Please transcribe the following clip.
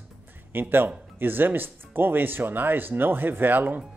Então, exames convencionais não revelam